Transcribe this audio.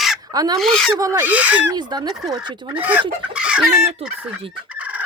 А намощувала інші гнізда не хочуть. Вони хочуть іменно тут сидіти.